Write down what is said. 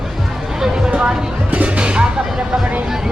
ചെടികൾ വാങ്ങി ആ സംരംഭകനെ.